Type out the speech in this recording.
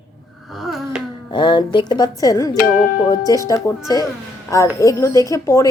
দেখতে পাচ্ছেন যে ও চেষ্টা করছে, আর এগুলো দেখে পরে।